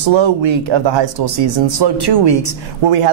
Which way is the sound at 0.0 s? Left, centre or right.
Right.